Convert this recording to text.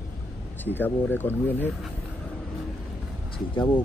Chỉ cabo đây còn nguyên hết. Chỉ cabo.